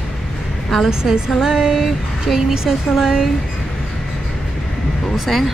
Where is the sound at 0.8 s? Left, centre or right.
Centre.